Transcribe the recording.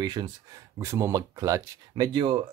Gusto mo mag-clutch. Medyo